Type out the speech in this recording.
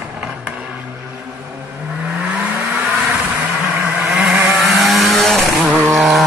(no speech)